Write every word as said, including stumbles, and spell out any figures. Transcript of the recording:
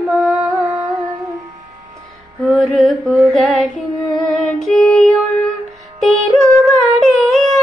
ஒரு புகழின்றியுன் திருவடி.